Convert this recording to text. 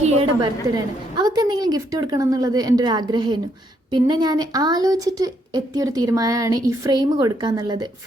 ഹിയയുടെ birthday ആണ്. അവൾക്ക് എന്തെങ്കിലും ഗിഫ്റ്റ് കൊടുക്കണം എന്നുള്ളത് എന്റെ ഒരു ആഗ്രഹമായിരുന്നു. പിന്നെ ഞാൻ ആലോചിച്ചിട്ട് എത്തിയൊരു തീരുമാനമാണ് ഈ ഫ്രെയിം കൊടുക്കുക എന്നുള്ളത്.